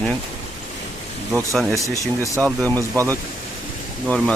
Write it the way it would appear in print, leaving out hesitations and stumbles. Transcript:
90 S'i. Şimdi saldığımız balık normal.